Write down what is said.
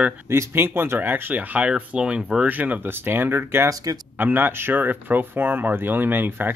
These pink ones are actually a higher flowing version of the standard gaskets. I'm not sure if Proform are the only manufacturer.